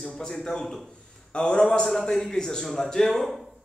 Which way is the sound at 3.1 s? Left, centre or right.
Centre.